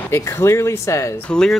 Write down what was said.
It clearly says,